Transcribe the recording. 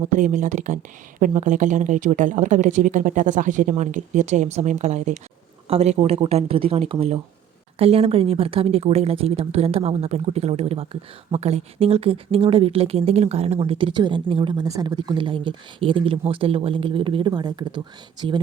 മുദ്രയുമില്ലാതിരിക്കാൻ പെൺമക്കളെ കല്യാണം കഴിച്ചു വിട്ടാൽ അവർക്കവിടെ ജീവിക്കാൻ പറ്റാത്ത സാഹചര്യമാണെങ്കിൽ തീർച്ചയായും സമയം കളയാതെ അവരെ കൂടെ കൂട്ടാൻ ധൃതി കാണിക്കുമല്ലോ. കല്യാണം കഴിഞ്ഞ് ഭർത്താവിന്റെ കൂടെയുള്ള ജീവിതം ദുരന്തമാവുന്ന പെൺകുട്ടികളോട് ഒരു വാക്ക്. മക്കളെ, നിങ്ങൾക്ക് നിങ്ങളുടെ വീട്ടിലേക്ക് എന്തെങ്കിലും കാരണം കൊണ്ട് തിരിച്ചു വരാൻ നിങ്ങളുടെ മനസ്സ് അനുവദിക്കുന്നില്ല എങ്കിൽ ഏതെങ്കിലും ഹോസ്റ്റലിലോ അല്ലെങ്കിൽ ഒരു വീട് വാടകയ്ക്കെടുത്തോ ജീവനും.